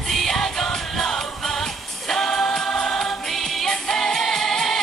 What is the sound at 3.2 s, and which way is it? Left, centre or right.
Music, centre.